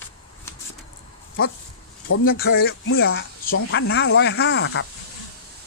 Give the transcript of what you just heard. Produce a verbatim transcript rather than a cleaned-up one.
เพราะ ผมยังเคยเมื่อ สองพันห้าร้อยห้า ครับ